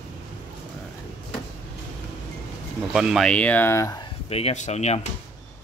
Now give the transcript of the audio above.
Một con máy PXF65.